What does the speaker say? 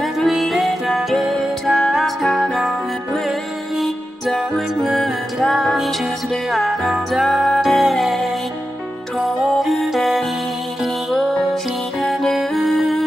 Every.